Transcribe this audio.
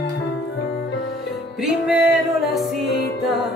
Primero la cita.